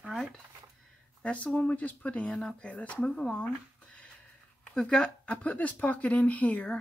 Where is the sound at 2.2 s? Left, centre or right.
Centre.